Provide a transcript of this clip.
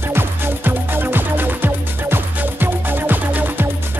(no speech)